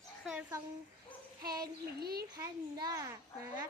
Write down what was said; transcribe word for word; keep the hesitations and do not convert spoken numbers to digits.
เคยฟังเพลงหมีแพนด้าน่ารัก